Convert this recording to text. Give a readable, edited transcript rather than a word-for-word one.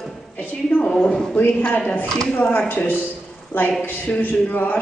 As you know, we had a few artists like Susan Ross.